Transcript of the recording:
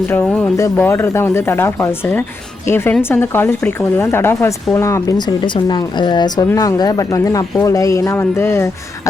ஆந்திராவும் வந்து பார்டர் தான் வந்து தடா ஃபால்ஸு. என் ஃப்ரெண்ட்ஸ் வந்து காலேஜ் படிக்கும் போது தான் தடா ஃபால்ஸ் போகலாம் அப்படின்னு சொல்லிட்டு சொன்னாங்க. பட் வந்து நான் போகல. ஏன்னா வந்து